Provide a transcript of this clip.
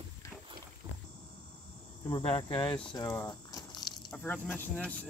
And we're back, guys. So I forgot to mention this.